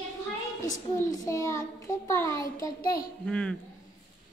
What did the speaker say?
School से आके पढ़ाई करते।